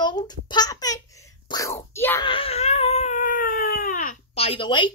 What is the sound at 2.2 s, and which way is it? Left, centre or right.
Baby cry, left.